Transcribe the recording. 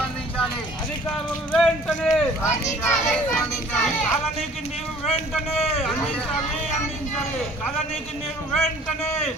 అధికారులు వెంటనే కాలనీకి నీరు వెంటనే అందించాలి, అందించాలి. కాలనీకి నీరు వెంటనే.